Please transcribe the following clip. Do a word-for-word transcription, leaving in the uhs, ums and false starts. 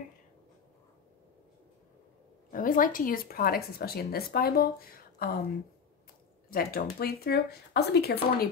I always like to use products, especially in this Bible, um, that don't bleed through. Also be careful when you